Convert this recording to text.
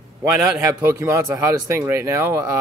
Why not have Pokemon? It's the hottest thing right now.